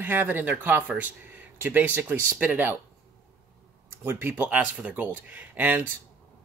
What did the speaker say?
Have it in their coffers to basically spit it out when people ask for their gold. And